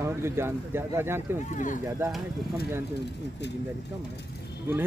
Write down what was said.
जो ज़्यादा जानते हैं उनकी जिम्मेदारी ज़्यादा है, जो कम जानते हैं उनकी जिम्मेदारी कम है। जो नहीं।